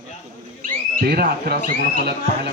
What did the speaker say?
13-11चं गुणफलक पाहायला.